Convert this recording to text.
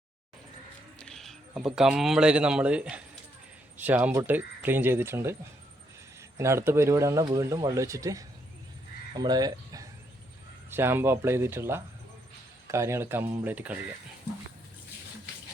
അപ്പോൾ കംപ്ലീറ്റ് നമ്മൾ ഷാമ്പുട്ട് ക്ലീൻ ചെയ്തിട്ടുണ്ട്. പിന്നെ അടുത്ത പരിപാടിയാണ് വീണ്ടും വെള്ളം വെച്ചിട്ട് നമ്മളെ ഷാമ്പു അപ്ലൈ ചെയ്തിട്ടുള്ള കാര്യങ്ങൾ കംപ്ലീറ്റ് കഴുകുക.